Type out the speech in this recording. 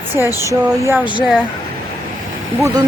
Що я вже буду.